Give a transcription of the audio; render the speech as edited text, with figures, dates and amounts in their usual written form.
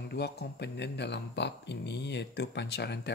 Dua komponen dalam bab ini iaitu pancaran.